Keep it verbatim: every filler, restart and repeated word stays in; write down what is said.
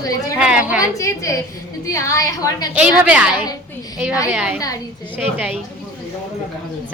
হ্যাঁ, হ্যাঁ। ভগবান চেয়েছে যে তুই আয় আমার কাছে। এইভাবে আয়, এইভাবে আয়, সেইটাই।